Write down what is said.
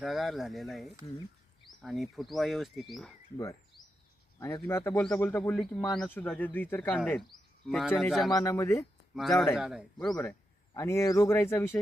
डगार झालेला आहे आणि फुटवा व्यवस्थित आहे. बर, आणि तुम्ही आता बोलता बोलता बोलले की मानात सुद्धा जे इतर कांदे आहेत त्याच्या आणि याच्या मानामध्ये जाड आहे. माना जाड आहे. बरोबर आहे. आणि रोगराईचा विषय?